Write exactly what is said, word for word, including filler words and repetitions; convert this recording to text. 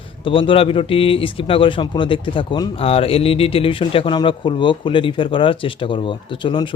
তো বন্ধুরা, ভিডিওটি স্কিপ না করে সম্পূর্ণ দেখতে থাকুন। আর এলইডি টেলিভিশনটি এখন আমরা খুলবো, খুলে রিপেয়ার করার চেষ্টা করব। তো চলুন।